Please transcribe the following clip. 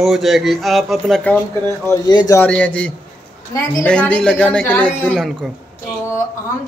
हो जाएगी। आप अपना काम करें। और ये जा रही हैं जी मेहंदी लगाने के लिए दुल्हन को। तो हम।